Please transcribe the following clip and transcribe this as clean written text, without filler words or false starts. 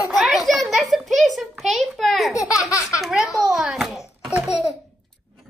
Arjun, that's a piece of paper. Scribble on it.